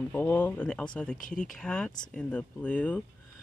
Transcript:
Bowl, and they also have the kitty cats in the blue.